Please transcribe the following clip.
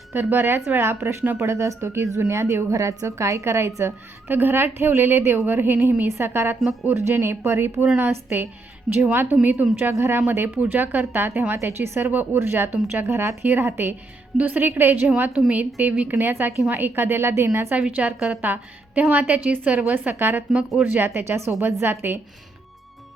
तर बऱ्याच वेळा प्रश्न पडत असतो की जुन्या देवघराचं काय करायचं? तर घरात ठेवलेले देवघर हे नेहमी सकारात्मक ऊर्जेने परिपूर्ण असते. जेव्हा तुम्ही तुमच्या घरामध्ये पूजा करता तेव्हा त्याची सर्व ऊर्जा तुमच्या घरातही राहते. दुसरीकडे जेव्हा तुम्ही ते विकण्याचा किंवा एखाद्याला देण्याचा विचार करता तेव्हा त्याची सर्व सकारात्मक ऊर्जा त्याच्यासोबत जाते.